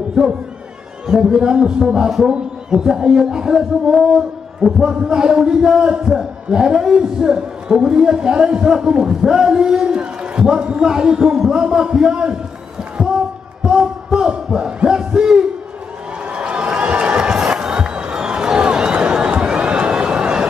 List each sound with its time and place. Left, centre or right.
0.2 s a man's voice: centre
12.9 s a sound: centre
16.3 s crowd: right